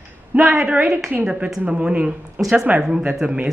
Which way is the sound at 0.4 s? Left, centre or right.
Centre.